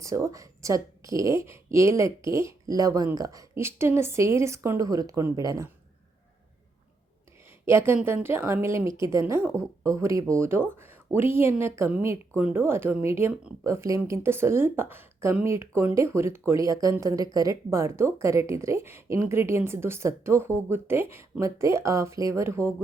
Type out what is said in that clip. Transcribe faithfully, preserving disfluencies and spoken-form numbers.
ಚಕ್ಕೆ, ಏಲಕ್ಕಿ, ಲವಂಗ ಇಷ್ಟನ್ನು ಸೇರಿಸ್ಕೊಂಡು ಹುರಿದ್ಕೊಂಡು ಬಿಡೋಣ. ಯಾಕಂತಂದರೆ ಆಮೇಲೆ ಮಿಕ್ಕಿದ್ದನ್ನು ಹುರಿಬೋದು. ಉರಿಯನ್ನು ಕಮ್ಮಿ ಇಟ್ಕೊಂಡು ಅಥವಾ ಮೀಡಿಯಮ್ ಫ್ಲೇಮ್ಗಿಂತ ಸ್ವಲ್ಪ ಕಮ್ಮಿ ಇಟ್ಕೊಂಡೇ ಹುರಿದ್ಕೊಳ್ಳಿ. ಯಾಕಂತಂದರೆ ಕರಟಬಾರ್ದು. ಕರಟಿದ್ರೆ ಇಂಗ್ರೀಡಿಯೆಂಟ್ಸ್ದು ಸತ್ವ ಹೋಗುತ್ತೆ ಮತ್ತು ಆ ಫ್ಲೇವರ್ ಹೋಗುತ್ತೆ.